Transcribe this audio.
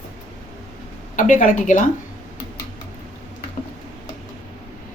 அப்படியே கலக்கிக்கலாம்.